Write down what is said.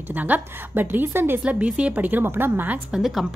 இருந்தாங்க. But recent டேஸில் PCA படிக்கணும் அப்படின்னா மேக்ஸ் வந்து